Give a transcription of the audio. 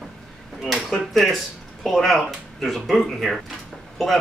You want to clip this, pull it out. There's a boot in here. Pull that